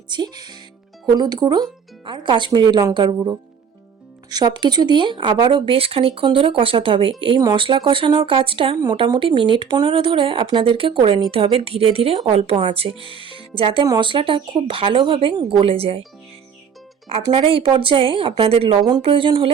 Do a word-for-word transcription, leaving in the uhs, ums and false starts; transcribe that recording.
দিচ্ছি হলুদ গুঁড়ো আর কাশ্মীরি লঙ্কার গুঁড়ো। সব কিছু দিয়ে আবারও বেশ খানিকক্ষণ ধরে কষাতে হবে। এই মশলা কষানোর কাজটা মোটামুটি মিনিট পনেরো ধরে আপনাদেরকে করে নিতে হবে, ধীরে ধীরে অল্প আঁচে, যাতে মশলাটা খুব ভালোভাবে গলে যায়। আপনারা এই পর্যায়ে আপনাদের লবণ প্রয়োজন হলে।